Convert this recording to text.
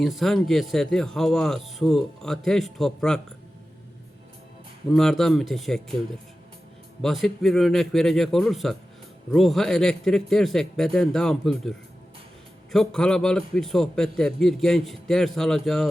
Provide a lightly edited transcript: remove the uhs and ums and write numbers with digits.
İnsan cesedi hava, su, ateş, toprak bunlardan müteşekkildir. Basit bir örnek verecek olursak, ruha elektrik dersek beden de ampuldür. Çok kalabalık bir sohbette bir genç ders alacağı